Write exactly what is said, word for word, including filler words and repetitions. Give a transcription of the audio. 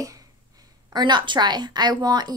Or not try, I want